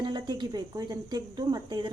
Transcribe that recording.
ಇದನ್ನೆಲ್ಲ ತೆಗಿಬೇಕು. ಇದನ್ನು ತೆಗೆದು ಮತ್ತೆ ಇದರ.